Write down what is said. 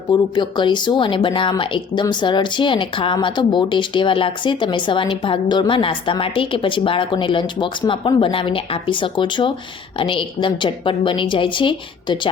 ભરપૂર ઉપયોગ કરીશું અને બનાવવામાં એકદમ સરળ છે અને ખાવામાં તો બહુ ટેસ્ટી એવા લાગશે. તમે સવારની ભાગદોડમાં નાસ્તા માટે કે પછી બાળકોને લંચ બોક્સમાં પણ બનાવીને આપી શકો છો અને એકદમ ઝટપટ બની જાય છે. તો.